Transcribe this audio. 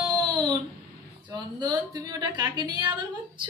চন্দন, তুমি ওটা কাকে নিয়ে আদর করছো?